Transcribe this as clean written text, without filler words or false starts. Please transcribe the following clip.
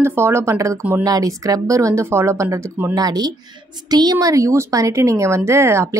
வந்து ஃபாலோ பண்ணுறதுக்கு முன்னாடி, ஸ்க்ரப்பர் வந்து ஃபாலோ பண்ணுறதுக்கு முன்னாடி ஸ்டீமர் யூஸ் பண்ணிவிட்டு நீங்கள் வந்து அப்ளை.